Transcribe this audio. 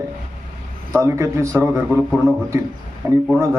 तालुक्यातली सर्व घरकुलं पूर्ण होतील आणि पूर्ण.